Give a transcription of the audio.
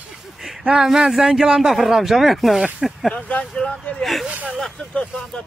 Hə, mən Zəngilanda fırlamışam yəni. Sən Zəngilanda eləyərdin, mən Laçın torpağında.